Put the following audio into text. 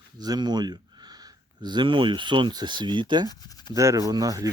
Зимою. Зимою сонце світе, дерево нагрівається.